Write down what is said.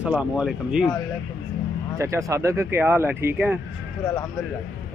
अस्सलाम वालेकुम जी। वालेकुम सलाम। चाचा सादक, क्या हाल है? ठीक है? शुक्र अल्हम्दुलिल्लाह।